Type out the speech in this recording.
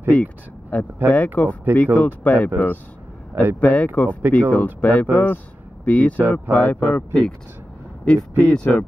Picked a peck of pickled peppers. A peck of pickled peppers Peter Piper picked. If Peter